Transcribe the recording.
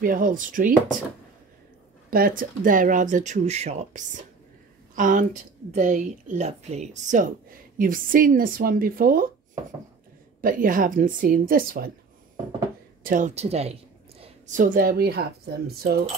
Beerhall Street, but there are the two shops. Aren't they lovely? So you've seen this one before, but you haven't seen this one till today. So there we have them. So